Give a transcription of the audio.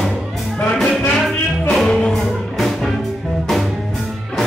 Like the 1941.